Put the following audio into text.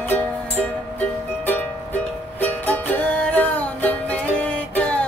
I put on my makeup.